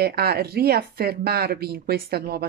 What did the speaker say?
A riaffermarvi in questa nuova